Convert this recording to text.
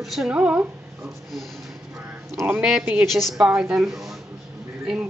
To know. Or maybe you just buy them in